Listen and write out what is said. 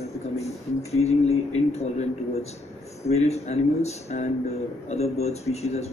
Becoming increasingly intolerant towards various animals and other bird species as